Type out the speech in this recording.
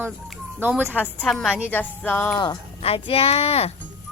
너무 잠 많이 잤어. 아지야.